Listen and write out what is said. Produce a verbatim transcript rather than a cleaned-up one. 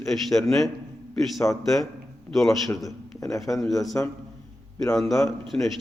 Eşlerini bir saatte dolaşırdı. Yani Efendimiz Aleyhisselam bir anda bütün eşlerini